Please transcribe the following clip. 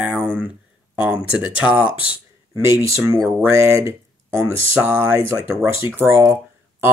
Down to the tops, maybe some more red on the sides, like the Rusty Craw.